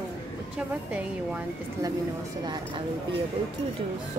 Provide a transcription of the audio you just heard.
Whichever thing you want, just let me know so that I will be able to do so.